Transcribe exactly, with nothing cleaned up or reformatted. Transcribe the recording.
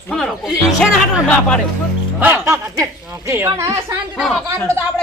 ઈ શેના હાટુ ના પાડે? હા, કાકા, કે, કે. પણ હવે શાંતિ રાખો, કાનુડો તો આપણે.